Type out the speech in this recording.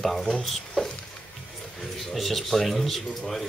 Barrels. It's just brains.